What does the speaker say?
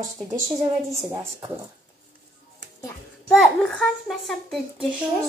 Washed the dishes already, so that's cool. Yeah, but we can't mess up the dishes.